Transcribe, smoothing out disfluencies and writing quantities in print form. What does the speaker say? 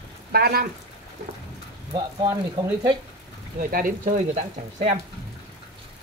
3 năm. Vợ con thì không thấy thích, người ta đến chơi người ta cũng chẳng xem.